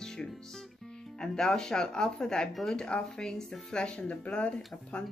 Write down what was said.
Shoes. And thou shalt offer thy burnt offerings, the flesh and the blood, upon